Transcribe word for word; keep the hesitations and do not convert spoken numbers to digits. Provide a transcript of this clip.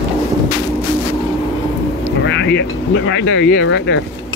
Around here, look right there, yeah, right there.